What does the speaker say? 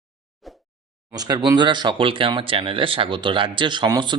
নমস্কার বন্ধুরা, সকলকে আমার চ্যানেলে স্বাগত। রাজ্যের সমস্ত